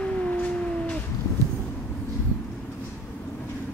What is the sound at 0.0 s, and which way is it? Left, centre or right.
Howl, centre.